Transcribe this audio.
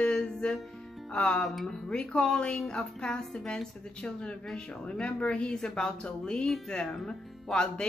Recalling of past events for the children of Israel. Remember, he's about to leave them while they